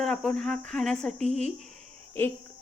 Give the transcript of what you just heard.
तर आपण हा खाण्यासाठीही एक.